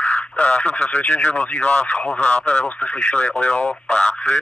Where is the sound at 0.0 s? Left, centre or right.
Left.